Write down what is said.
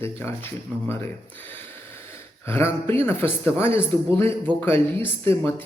Дитячі номери. Гран-прі на фестивалі здобули вокалісти.